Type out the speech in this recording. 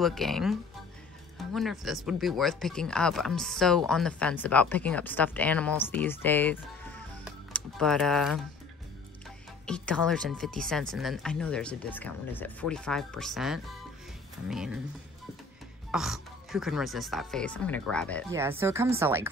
Looking. I wonder if this would be worth picking up. I'm so on the fence about picking up stuffed animals these days. But $8.50, and then I know there's a discount. What is it, 45%? I mean, oh, who can resist that face? I'm gonna grab it. Yeah, so it comes to like